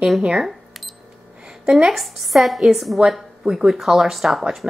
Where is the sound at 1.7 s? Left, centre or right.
Centre.